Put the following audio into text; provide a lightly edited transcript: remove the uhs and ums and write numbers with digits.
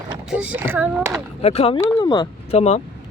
Taşı kamyon. Ha, kamyonla mı? Tamam.